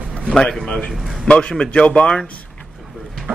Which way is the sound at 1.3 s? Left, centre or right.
Left.